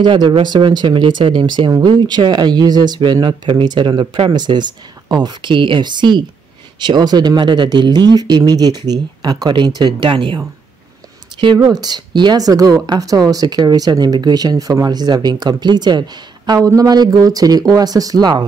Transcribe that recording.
At the restaurant humiliated him, saying wheelchair and users were not permitted on the premises of KFC. She also demanded that they leave immediately, according to Daniel. He wrote, years ago, after all security and immigration formalities have been completed, I would normally go to the Oasis Lounge.